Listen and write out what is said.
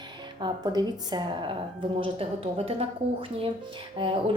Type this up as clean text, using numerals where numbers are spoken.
Подивіться, ви можете готувати на кухні.